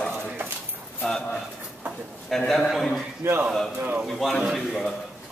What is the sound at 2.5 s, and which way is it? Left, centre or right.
Speech, centre.